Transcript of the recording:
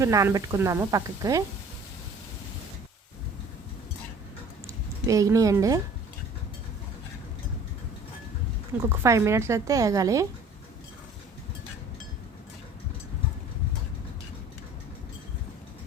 నానబెట్టుకుందాము పక్కకి. వేగినాయండి. ఇంకొక 5 మినిట్స్ అయితే వేగాలి.